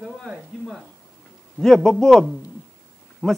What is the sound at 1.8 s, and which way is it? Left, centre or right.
Speech, centre.